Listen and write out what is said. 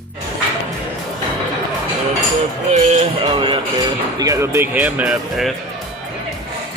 Oh, up there. They got the big hammer up there.